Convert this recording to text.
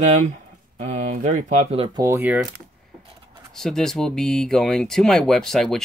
Them, very popular poll here. So this will be going to my website, which